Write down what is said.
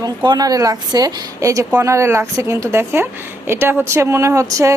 এবং কর্নারে লাগছে, এই যে কর্নারে লাগছে কিন্তু দেখেন, এটা হচ্ছে মনে হচ্ছে।